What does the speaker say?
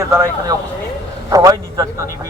যারা এখানে উপস্থিত সবাই নির্যাতিত।